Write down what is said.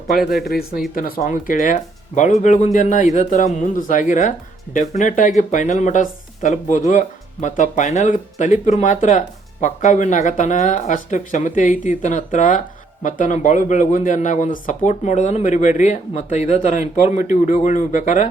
ಚಪ್ಪಾಳೆ ತಟ್ರಿ ಸ್ನೇಹಿತನ ಸಾಂಗ್ ಕೇಳಿ. ಬಾಳು ಬೆಳಗುಂದಿಯನ್ನ ಇದೇ ಥರ ಮುಂದೆ ಸಾಗಿರ ಡೆಫಿನೆಟ್ ಆಗಿ ಫೈನಲ್ ಮಟ್ಟ ತಲುಪ್ಬೋದು. ಮತ್ತು ಫೈನಲ್ ತಲುಪಿರ್ ಮಾತ್ರ ಪಕ್ಕಾ ವಿನ್ ಆಗತಾನ, ಅಷ್ಟು ಕ್ಷಮತೆ ಐತಿ ಈತನ ಹತ್ರ. ಮತ್ತು ನಮ್ಮ ಬಾಳು ಬೆಳಗುಂದಿ ಅನ್ನಾಗ ಒಂದು ಸಪೋರ್ಟ್ ಮಾಡೋದನ್ನು ಮರಿಬೇಡ್ರಿ. ಮತ್ತು ಇದೇ ಥರ ಇನ್ಫಾರ್ಮೇಟಿವ್ ವಿಡಿಯೋಗಳು ನೀವು ಬೇಕಾರೆ.